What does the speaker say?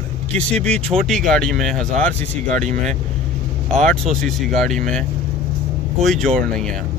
किसी भी छोटी गाड़ी में, 1000 सीसी गाड़ी में, 800 सीसी गाड़ी में कोई जोड़ नहीं है।